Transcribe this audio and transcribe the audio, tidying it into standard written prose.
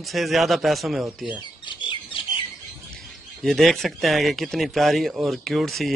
से ज़्यादा पैसों में होती है। ये देख सकते हैं कि कितनी प्यारी और क्यूट सी।